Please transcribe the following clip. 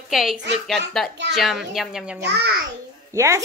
Cakes. Look at that. Yum, yum, yum, yum, yum. Yes.